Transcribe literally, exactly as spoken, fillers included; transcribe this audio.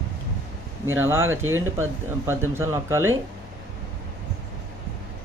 మీరు అలాగ చేయండి. పద్ పద్దెనిమిది సార్లు నొక్కాలి.